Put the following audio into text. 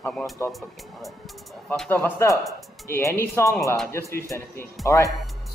I'm gonna stop talking. Alright. Faster, faster. Hey, any song lah, just use anything. Alright.